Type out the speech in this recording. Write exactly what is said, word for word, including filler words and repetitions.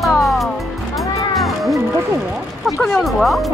음, 이거 뭐야? 타카네오는 뭐야?